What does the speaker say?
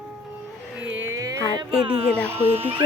আর এদিকে দেখো, এদিকে।